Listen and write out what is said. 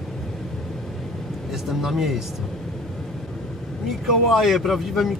Jestem na miejscu. Mikołaje, prawdziwe.